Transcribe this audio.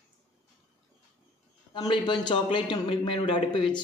നമ്മളിപ്പം ചോക്ലേറ്റും മിൽക്ക് മെയ്ഡും കൂടെ അടുപ്പ് വെച്ച്.